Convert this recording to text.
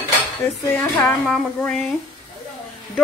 They're saying hi, Mama Green.